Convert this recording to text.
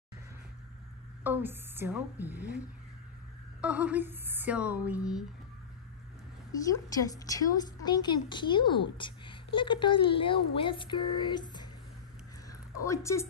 Oh, Zoe. Oh, Zoe. You just too stinking cute. Look at those little whiskers. Oh, just